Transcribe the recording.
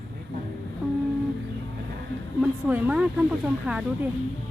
มันสวยมากท่านผู้ชมค่ะดูดิ